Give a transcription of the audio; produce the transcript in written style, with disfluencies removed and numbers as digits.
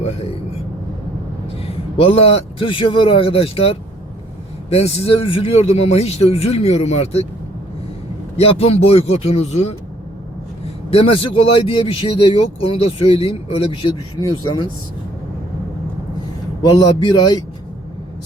Eyvah. Vallahi tır şoförü arkadaşlar, ben size üzülüyordum ama hiç de üzülmüyorum artık. Yapın boykotunuzu. Demesi kolay diye bir şey de yok. Onu da söyleyeyim. Öyle bir şey düşünüyorsanız. Vallahi bir ay.